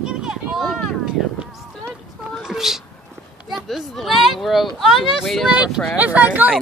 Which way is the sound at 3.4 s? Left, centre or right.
Centre.